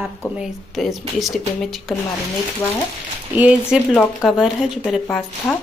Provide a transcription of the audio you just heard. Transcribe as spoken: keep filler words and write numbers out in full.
आपको मैं इस, इस, इस डिब्बे में चिकन मैरिनेट हुआ है। ये zip lock cover है जो मेरे पास था।